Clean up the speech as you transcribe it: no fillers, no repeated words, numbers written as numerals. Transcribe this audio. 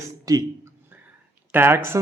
Tax.